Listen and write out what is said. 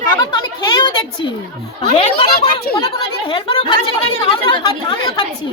খাবার তো আমি খেয়েও দেখছি, হেল্পারও খাচ্ছি, কোনো কোনো দিন হেল্পারও খাচ্ছে, কোনো দিন আমরাও খাচ্ছি, আমিও খাচ্ছি।